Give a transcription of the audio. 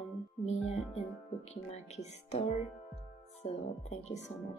Mia and Pukinmäki store. So thank you so much.